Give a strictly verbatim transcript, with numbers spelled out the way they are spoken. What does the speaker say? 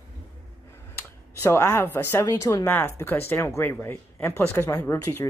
So I have a seventy-two in math because they don't grade right. And plus because my room teacher